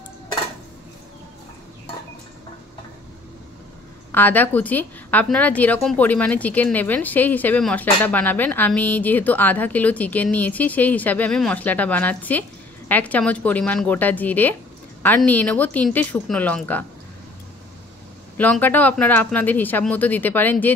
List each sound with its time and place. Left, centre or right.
4.1 s a woman's voice: centre
18.4 s a woman's voice: centre